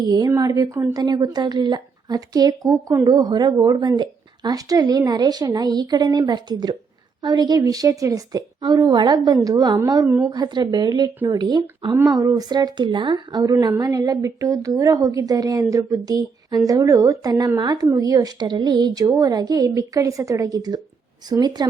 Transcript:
ಏನು ಮಾಡಬೇಕು ಅಂತಲೇ ಗೊತ್ತಾಗಲಿಲ್ಲ. ಅದಕ್ಕೆ ಕೂಗ್ಕೊಂಡು ಹೊರಗೆ ಓಡ್ ಬಂದೆ. ಅಷ್ಟರಲ್ಲಿ ನರೇಶಣ್ಣ ಈ ಕಡೆನೇ ಬರ್ತಿದ್ರು. ಅವರಿಗೆ ವಿಷಯ ತಿಳಿಸ್ದೆ. ಅವರು ಒಳಗೆ ಬಂದು ಅಮ್ಮವ್ರ ಮೂಗ್ ಹತ್ರ ಬೆರಳಿಟ್ಟು ನೋಡಿ, ಅಮ್ಮ ಅವರು ಉಸಿರಾಡ್ತಿಲ್ಲ, ಅವರು ನಮ್ಮನ್ನೆಲ್ಲ ಬಿಟ್ಟು ದೂರ ಹೋಗಿದ್ದಾರೆ ಅಂದ್ರು ಬುದ್ಧಿ ಅಂದವಳು ತನ್ನ ಮಾತು ಮುಗಿಯುವಷ್ಟರಲ್ಲಿ ಜೋರಾಗಿ ಬಿಕ್ಕಳಿಸತೊಡಗಿದ್ಲು. ಸುಮಿತ್ರ.